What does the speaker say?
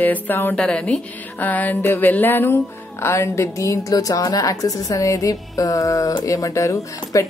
చేస్తూ ఉంటారని. అండ్ వెళ్ళాను. అండ్ దీంట్లో చాలా యాక్సెసరీస్ అనేది ఏమంటారు.